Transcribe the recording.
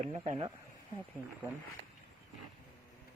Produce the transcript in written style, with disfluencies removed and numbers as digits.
นเนาะค่ะเนาะ มาถึงขน